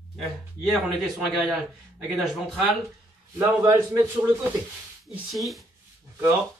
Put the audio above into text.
Hier, on était sur un gainage ventral. Là, on va se mettre sur le côté. Ici, d'accord.